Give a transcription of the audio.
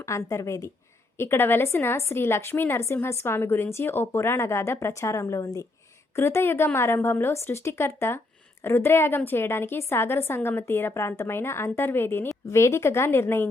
అంతర్వేది. ఇక్కడ వెలసిన శ్రీ లక్ష్మీ నరసింహస్వామి గురించి ఓ పురాణ గాథ ప్రచారంలో ఉంది. కృతయుగం ఆరంభంలో సృష్టికర్త రుద్రయాగం చేయడానికి సాగర సంగమ తీర ప్రాంతమైన అంతర్వేదిని వేదికగా నిర్ణయించారు.